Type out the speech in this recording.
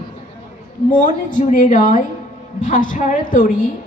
মন জুড়ে রয় ভাষার তরী।